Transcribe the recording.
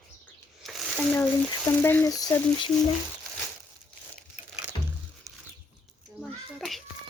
Ben de alayım şuradan. Ben de susadım şimdi. Başla.